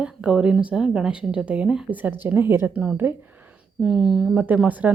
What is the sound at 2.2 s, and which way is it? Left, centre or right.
Speech, right.